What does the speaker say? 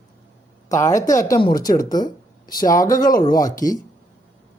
താഴത്തെ അറ്റം മുറിച്ചെടുത്ത് ശാഖകൾ ഒഴിവാക്കി.